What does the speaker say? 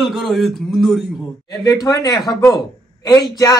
करो, ये मुनोरी हो। ए बैठो है ने हगो, ए चा।